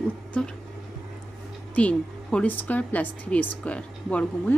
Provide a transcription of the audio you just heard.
উত্তর 3, 4 square plus 3 square, বর্গমূল।